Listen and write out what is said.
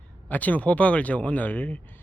아침 호박을 저 오늘